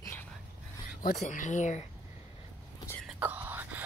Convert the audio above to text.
What's in here? What's in the car?